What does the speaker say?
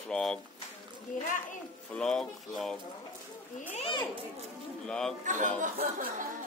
Vlog. Vlog, vlog. Vlog, vlog.